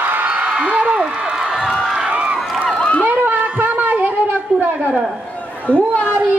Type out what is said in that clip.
मेरो आँखामा हेरेर कुरा गर। Who are?